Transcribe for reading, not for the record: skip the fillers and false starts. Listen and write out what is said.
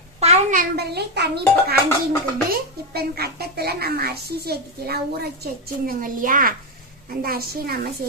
பாருங்க நண்பர்களே, தண்ணி இப்போ காஞ்சிருக்குது. இப்போ இந்த கட்டத்தில் நம்ம அரிசி சேர்த்துக்கலாம். ஊற வச்சு வச்சிருந்தோங்க இல்லையா, அந்த அரிசி நம்ம.